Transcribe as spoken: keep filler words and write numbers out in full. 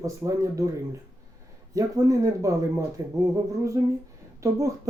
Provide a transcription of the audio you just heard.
Послання до римлян. Як вони не дбали мати Бога в розумі, то Бог.